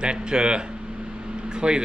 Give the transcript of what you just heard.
That clay